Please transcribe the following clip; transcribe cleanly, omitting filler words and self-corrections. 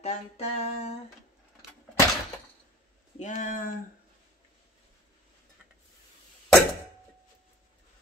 딴딴. 야.